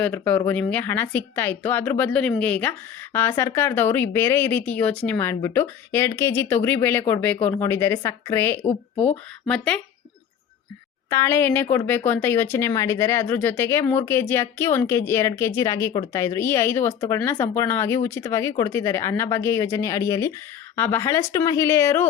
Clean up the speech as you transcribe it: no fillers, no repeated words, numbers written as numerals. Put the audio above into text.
ರೂಪಾಯಿವರೆಗೂ ನಿಮಗೆ ಹಣ ಸಿಗ್ತಾ ಇತ್ತು. ಅದ್ರ ಬದಲು ನಿಮಗೆ ಈಗ ಸರ್ಕಾರದವರು ಬೇರೆ ರೀತಿ ಯೋಚನೆ ಮಾಡಿಬಿಟ್ಟು 2 ಕೆಜಿ ತೊಗರಿಬೇಳೆ ಕೊಡಬೇಕು ಅಂದ್ಕೊಂಡಿದ್ದಾರೆ. ಸಕ್ಕರೆ, ಉಪ್ಪು ಮತ್ತು ತಾಳೆ ಎಣ್ಣೆ ಕೊಡಬೇಕು ಅಂತ ಯೋಚನೆ ಮಾಡಿದ್ದಾರೆ. ಅದ್ರ ಜೊತೆಗೆ 3 ಕೆಜಿ ಅಕ್ಕಿ, 1 ಕೆಜಿ, 2 ಕೆಜಿ ರಾಗಿ ಕೊಡ್ತಾಯಿದ್ರು. ಈ ಐದು ವಸ್ತುಗಳನ್ನ ಸಂಪೂರ್ಣವಾಗಿ ಉಚಿತವಾಗಿ ಕೊಡ್ತಿದ್ದಾರೆ. ಅನ್ನಭಾಗ್ಯ ಯೋಜನೆ ಅಡಿಯಲ್ಲಿ ಬಹಳಷ್ಟು ಮಹಿಳೆಯರು.